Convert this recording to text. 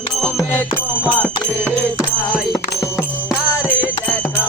জনমে তোমাকে চাইবো। তারে দেখা।